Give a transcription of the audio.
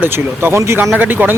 ছিল, তখন কি কান্নাকাটি করেন?